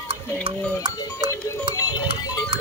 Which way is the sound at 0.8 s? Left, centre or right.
Right.